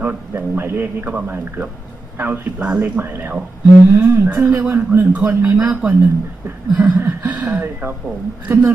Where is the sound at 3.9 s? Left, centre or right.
Right.